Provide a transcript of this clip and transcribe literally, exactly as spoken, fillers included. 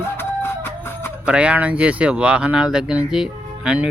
ప్రయాణం చేసే వాహనాల దగ్గర నుంచి అన్ని.